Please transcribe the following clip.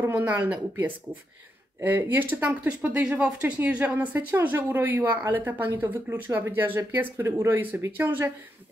Hormonalne u piesków. Jeszcze tam ktoś podejrzewał wcześniej, że ona sobie ciążę uroiła, ale ta pani to wykluczyła, powiedziała, że pies, który uroi sobie ciążę,